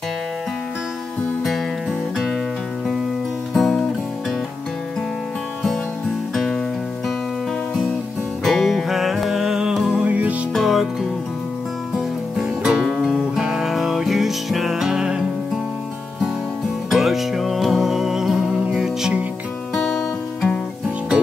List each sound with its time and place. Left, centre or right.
1.4 s music: centre
3.5 s music: centre
8.5 s music: centre
9.9 s music: right
10.5 s music: centre
16.9 s music: centre
19.7 s music: centre